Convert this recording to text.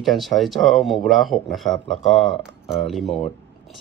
การใช้เจ้า Mobula 6 นะครับ แล้วก็รีโมท